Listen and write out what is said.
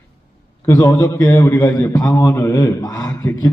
그래서 어저께 우리가 이제 방언을 막 이렇게.